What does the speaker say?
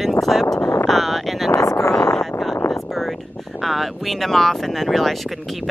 Been clipped, and then this girl had gotten this bird, weaned him off, and then realized she couldn't keep